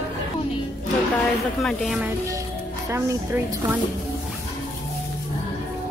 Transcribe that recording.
Look guys, look at my damage. 73.20.